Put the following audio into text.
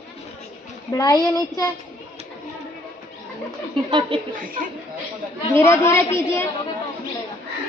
बढ़ाइए नीचे, धीरे धीरे कीजिए।